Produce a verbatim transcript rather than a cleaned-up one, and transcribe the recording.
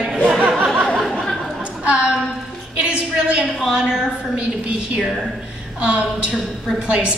Um, it is really an honor for me to be here um, to replace.